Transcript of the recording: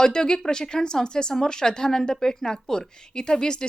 औद्योगिक प्रशिक्षण संस्थेसमोर, श्रद्धानंद पेठ, नागपूर इथं 20.